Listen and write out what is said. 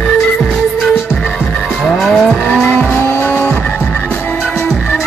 Oh.